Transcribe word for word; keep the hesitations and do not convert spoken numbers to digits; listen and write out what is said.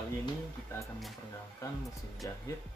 Kali ini kita akan memperkenalkan mesin jahit.